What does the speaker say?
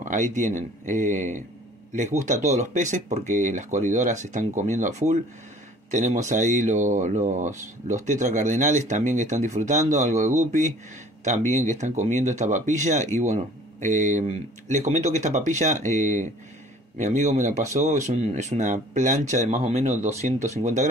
Ahí tienen. Les gusta a todos los peces porque las coridoras están comiendo a full. Tenemos ahí los tetracardenales también que están disfrutando, algo de guppy también que están comiendo esta papilla. Y bueno, les comento que esta papilla, mi amigo me la pasó, es una plancha de más o menos 250 gramos.